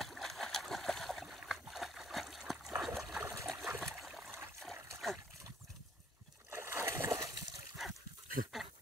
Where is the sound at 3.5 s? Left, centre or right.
Right.